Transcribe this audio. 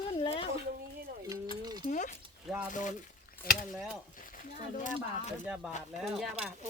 ขึ้นแล้ว ยาโดนไอ้นั่นแล้ว ยาบาด โดนยาบาดแล้ว ยาบาด